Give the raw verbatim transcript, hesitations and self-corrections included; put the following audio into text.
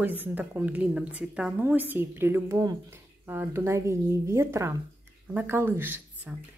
Находится на таком длинном цветоносе, и при любом дуновении ветра она колышется.